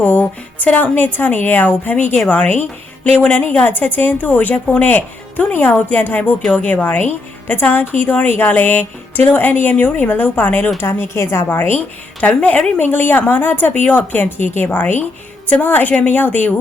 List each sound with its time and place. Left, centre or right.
0.0 s a woman's voice: left
8.3 s a sound: left
9.7 s a woman's voice: left
10.8 s speech: left
12.2 s speech: left
12.7 s a sound: left
13.1 s a woman's voice: left